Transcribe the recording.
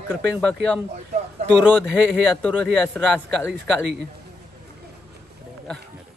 Kerpeng bakiom turut he he turut he sra sekali sekali.